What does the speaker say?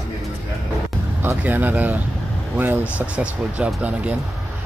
Okay, another well successful job done again.